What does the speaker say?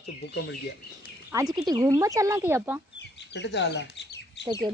तो भूखा मर गया। आज कठी घूमवा चालां के आपां? कठे चालां? थे के।